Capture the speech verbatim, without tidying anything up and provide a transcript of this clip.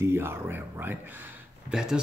D R M, right? That doesn't